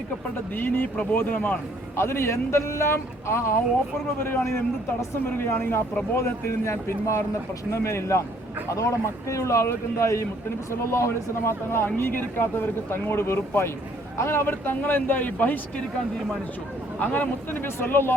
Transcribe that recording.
പ്പെട്ട ദീനീ പ്രബോധനമാണ്. അതിന് എന്തെല്ലാം ആ ഓഫറുകൾ വരികയാണെങ്കിൽ, എന്ത് തടസ്സം വരികയാണെങ്കിൽ ആ പ്രബോധനത്തിൽ നിന്ന് ഞാൻ പിന്മാറുന്ന പ്രശ്നമേ ഇല്ല. അതോടെ മക്കയിലുള്ള ആളുകൾക്ക് എന്തായി? മുത്തുനബി സല്ലല്ലാഹു അലൈഹി വസല്ലമ തങ്ങളെ അംഗീകരിക്കാത്തവർക്ക് തങ്ങളോട് വെറുപ്പായി. അങ്ങനെ അവർ തങ്ങളെ എന്തായി? ബഹിഷ്കരിക്കാൻ തീരുമാനിച്ചു. അങ്ങനെ മുത്തുനബി സല്ലല്ലാഹു